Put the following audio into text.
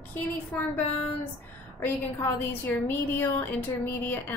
Cuneiform bones, or you can call these your medial, intermediate, and